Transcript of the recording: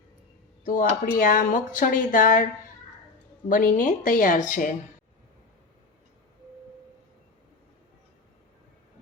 તો આપણી આ મગછડી દાળ બનીને તૈયાર છે.